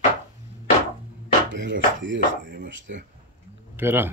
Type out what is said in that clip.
Perast jest, nema šta. Pera.